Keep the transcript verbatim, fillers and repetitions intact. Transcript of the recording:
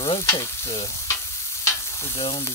Rotate the, the dome.